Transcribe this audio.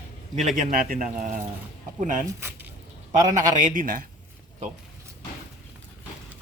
Nilagyan natin ng hapunan para naka-ready na. Ito.